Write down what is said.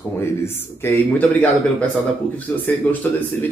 Com eles, ok? Muito obrigado pelo pessoal da PUC. Se você gostou desse vídeo,